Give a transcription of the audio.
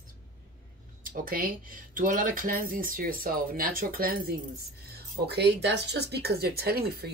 Okay? Do a lot of cleansings to yourself. Natural cleansings. Okay? That's just because they're telling me for you.